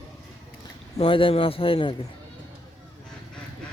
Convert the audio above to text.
ময়দায় মাছ হয় নাকি?